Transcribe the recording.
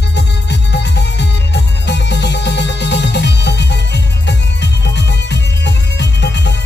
(no speech)